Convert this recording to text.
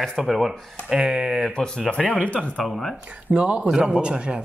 Esto, pero bueno. Pues la Feria de Abril, ¿tú has estado alguna vez? No, me mucho, o sea.